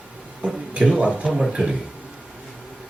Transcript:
But ಕೆಲವು ಅರ್ಥ ಮಾಡ್ಕೊಳ್ಳಿ.